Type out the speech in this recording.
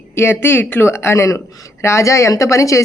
యతి ఇట్లు అనెను: రాజా, ఎంత పని.